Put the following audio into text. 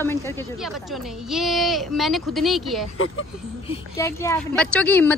Comment करके जरूर। किया बच्चों ने, ये मैंने खुद नहीं किया है। क्या किया आपने? बच्चों की हिम्मत।